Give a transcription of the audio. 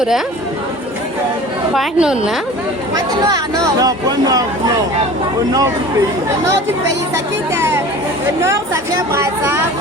Pointe-Noire, non? Pointe-Noire, non. Non, Pointe-Noire, non. Au nord du pays. Au nord du pays, ça quitte le nord, ça vient Brazza.